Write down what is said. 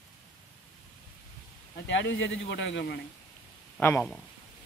நான் தேடி சேர்த்து வச்சு போட்டு வைக்கிறோம். ஆமாம் ஆமாம்.